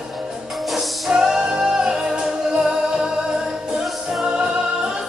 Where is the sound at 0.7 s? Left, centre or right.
Centre.